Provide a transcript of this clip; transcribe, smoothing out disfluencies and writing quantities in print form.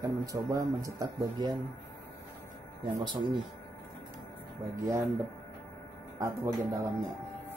Akan mencoba mencetak bagian yang kosong ini, bagian atau bagian dalamnya.